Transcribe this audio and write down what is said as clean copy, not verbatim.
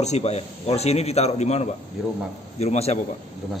Kursi Pak ya. Kursi ini ditaruh di mana Pak? Di rumah. Di rumah siapa Pak? Di rumah.